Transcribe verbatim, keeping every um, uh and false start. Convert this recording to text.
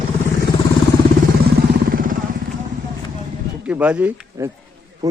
સૂકી ભાજી અને.